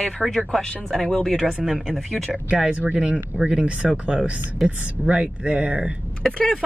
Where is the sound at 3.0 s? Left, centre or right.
Right.